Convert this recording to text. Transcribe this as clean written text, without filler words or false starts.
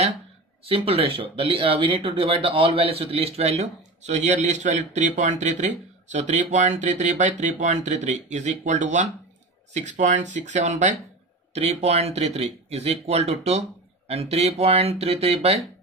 Simple ratio. We need to divide the all values with least value. So here least value 3.33. So 3.33 by 3.33 is equal to 1. 6.67 by 3.33 is equal to 2, and 3.33 by